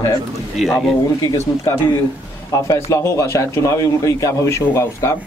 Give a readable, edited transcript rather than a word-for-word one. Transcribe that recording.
है। अब उनकी किस्मत का भी फैसला होगा, शायद चुनावी उनका क्या भविष्य होगा उसका।